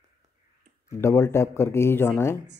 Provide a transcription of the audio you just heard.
Double tap करके ही जाना है।